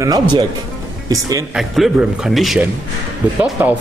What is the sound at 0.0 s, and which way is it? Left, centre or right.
Speech, centre.